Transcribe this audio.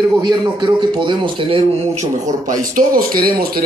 Gobierno, creo que podemos tener un mucho mejor país. Todos queremos tener.